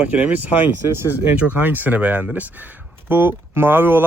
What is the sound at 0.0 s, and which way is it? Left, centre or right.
Speech, centre.